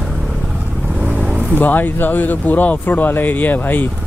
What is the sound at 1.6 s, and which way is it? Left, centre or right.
Speech, left.